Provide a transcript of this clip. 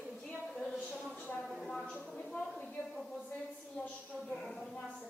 Є, шановні члени виконавчого комітету, є пропозиція щодо обрання.